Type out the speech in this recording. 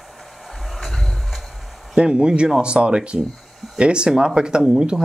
Tem muito dinossauro aqui. Esse mapa aqui tá muito